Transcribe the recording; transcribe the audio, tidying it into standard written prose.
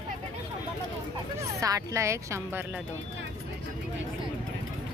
60ला एक, 100ला दोन.